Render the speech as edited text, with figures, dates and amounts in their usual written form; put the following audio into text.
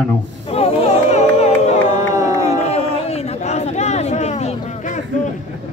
Buena causa, pero no le entendí.